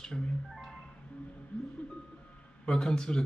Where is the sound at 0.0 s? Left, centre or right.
Centre.